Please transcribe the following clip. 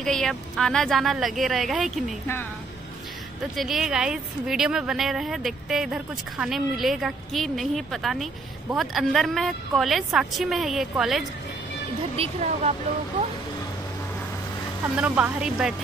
गई, अब आना जाना लगे रहेगा, है कि नहीं? हाँ। तो चलिए गाइस वीडियो में बने रहे, देखते हैं इधर कुछ खाने मिलेगा कि नहीं, पता नहीं। बहुत अंदर में है कॉलेज, साक्षी में है ये कॉलेज। इधर दिख रहा होगा आप लोगों को। हम दोनों बाहर ही बैठे।